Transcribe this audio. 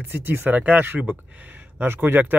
30-40 ошибок. На Шкоде.